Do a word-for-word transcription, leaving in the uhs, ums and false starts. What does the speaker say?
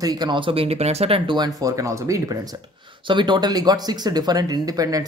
three can also be independent set, and two and four can also be independent set. So we totally got six different independent.